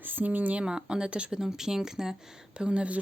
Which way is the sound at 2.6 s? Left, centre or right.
Centre.